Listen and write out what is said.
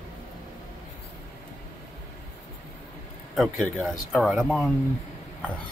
Okay, guys. All right, I'm on.